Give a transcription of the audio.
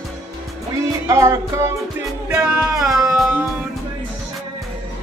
We are counting down.